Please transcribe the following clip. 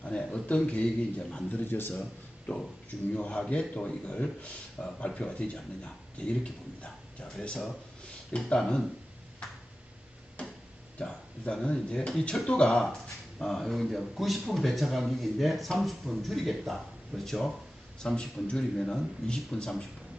안에 어떤 계획이 이제 만들어져서 또 중요하게 또 이걸 발표가 되지 않느냐, 이렇게 봅니다. 자, 그래서 일단은 이제 이 철도가 여기 이제 90분 배차 간격인데 30분 줄이겠다. 그렇죠? 30분 줄이면은 20분, 30분.